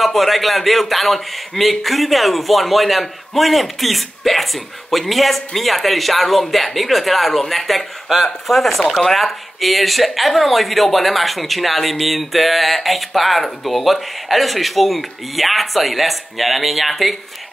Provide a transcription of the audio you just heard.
Napon, reggelen, délutánon még körülbelül van majdnem 10 percünk, hogy mihez, mindjárt el is árulom, de még mielőtt elárulom nektek, felveszem a kamerát, és ebben a mai videóban nem más fogunk csinálni, mint egy pár dolgot. Először is fogunk játszani, lesz nyereményjáték.